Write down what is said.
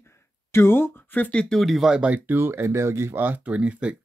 2, 52 divided by 2, and that will give us 26.